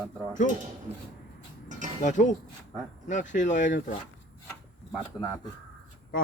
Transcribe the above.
Chu. La chu. Hả? Nak si lo e nu tra. Bat na tu.